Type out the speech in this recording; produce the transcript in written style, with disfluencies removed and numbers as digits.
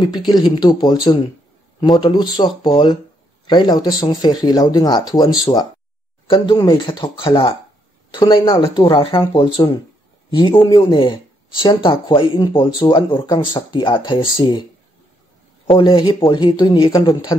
Mipi kilhimtu pawl cun mawtaw lutsuak pawl rei lo te sung feh hrih lo dingah thu an suah. Kan dung May thla thawk khalah thuneihnak latu ralhrang pawl cun Yi U Myone Chianta khua ih inn pawl cu an urkangsak tiah theih a si. Awle, hi pawl hi tuini ih kan run than.